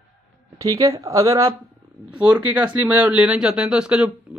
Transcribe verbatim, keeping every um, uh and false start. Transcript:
ठीक है। अगर आप फोर के का असली मज़ा लेना चाहते हैं तो इसका जो।